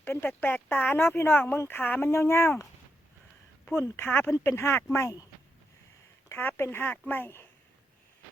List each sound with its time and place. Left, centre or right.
0.0 s speech: left
3.9 s speech: left
6.2 s speech: left